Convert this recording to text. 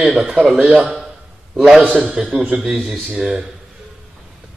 In a thar a lei a, license petu chu DGCA.